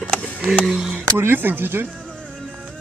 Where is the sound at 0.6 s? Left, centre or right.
Centre.